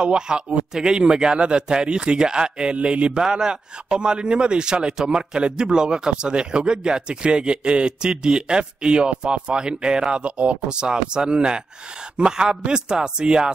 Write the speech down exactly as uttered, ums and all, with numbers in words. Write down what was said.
Waxa uu tegey magaalada taariikhiga ah ee Lalibela oo maalinimadii shalayto mar kale dib looga qabsaday xogaga Tigreega ee T D F, iyo faahfaahin dheeraada oo ku saabsan maxaabiista siyaas.